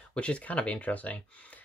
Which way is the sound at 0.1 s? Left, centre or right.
Centre.